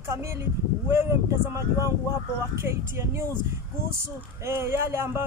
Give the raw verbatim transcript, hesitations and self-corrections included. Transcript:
Kamili wewe mtazamaji wangu hapo wa K T N News kuhusu eh, yale ambayo.